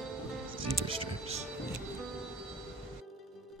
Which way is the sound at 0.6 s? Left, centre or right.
Centre.